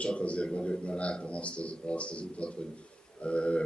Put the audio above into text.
Csak azért vagyok, mert látom azt az utat, hogy